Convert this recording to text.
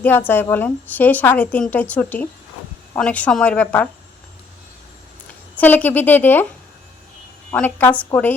দেওয়া যায় বলেন? সেই 3:30টায় ছুটি, অনেক সময়ের ব্যাপার। ছেলেকে বিদায় দিয়ে অনেক কাজ করেই।